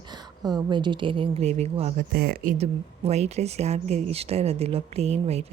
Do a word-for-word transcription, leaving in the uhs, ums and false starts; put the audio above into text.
Vegetarian ಗ್ರೇವಿಗೂ ಆಗುತ್ತೆ. ಇದು white rice ಯಾರಿಗೆ ಇಷ್ಟ ಇರೋದಿಲ್ಲ, ಪ್ಲೇನ್ ವೈಟ್.